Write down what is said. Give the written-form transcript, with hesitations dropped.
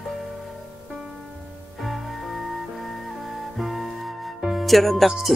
Птеродактиль.